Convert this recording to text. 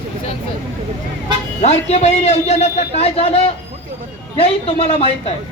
लाडकी बहीण योजनेचं काय झालं हेही तुम्हाला माहित आहे.